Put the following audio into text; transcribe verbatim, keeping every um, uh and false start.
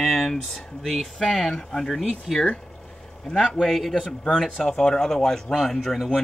And the fan underneath here, and that way it doesn't burn itself out or otherwise run during the winter.